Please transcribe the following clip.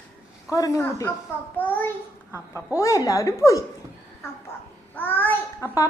കുരങ്ങൻകുട്ടി. അപ്പ പോയി. അപ്പ പോയി, എല്ലാവരും പോയി. അപ്പ.